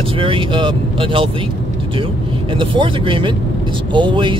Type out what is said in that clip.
That's very unhealthy to do. And the fourth agreement is always